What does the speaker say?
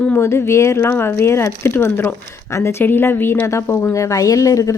போது வேர்லாம் வேர் அத்துட்டு வந்துடும். அந்த செடியெலாம் வீணாக தான் போகுங்க. வயலில் இருக்கிற.